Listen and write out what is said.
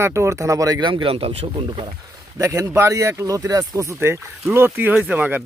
নাটোর, থানা বড়াইগ্রাম, গ্রাম তালশো, কুন্ডুপাড়া। দেখেন বাড়ি এক লতিরাজ কচুতে লতি হয়েছে মাগার।